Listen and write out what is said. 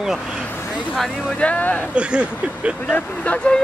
नहीं खानी मुझे, मुझे पिज्जा चाहिए।